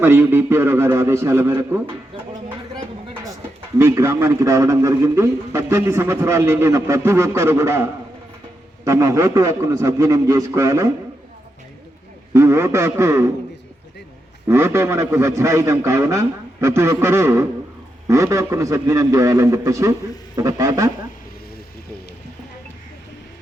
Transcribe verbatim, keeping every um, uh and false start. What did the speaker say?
మరియు డిపిఆర్ఓ గారి ఆదేశాల మేరకు మీ గ్రామానికి రావడం జరిగింది. పద్దెనిమిది సంవత్సరాలు నిండిన ప్రతి ఒక్కరు కూడా తమ ఓటు హక్కును సద్వినియోగం చేసుకోవాలి. ఈ ఓటు హక్కు, ఓటే మనకు వజ్రాయుధం. కావున ప్రతి ఒక్కరూ ఓటు హక్కును సద్వినియోగం చేయాలని చెప్పేసి ఒక పాట.